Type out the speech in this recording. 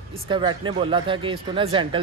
इसका वेट ने बोला था कि इसको ना जेंटल।